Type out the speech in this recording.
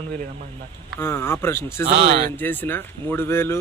2000 ఇందాక. Operation scissor చేసిన 3000.